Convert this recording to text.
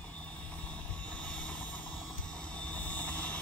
(no speech)